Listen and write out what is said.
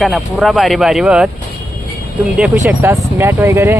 का ना पुरा भारी भारी वत. तुम्ही देखू शकतास मॅट वगैरे.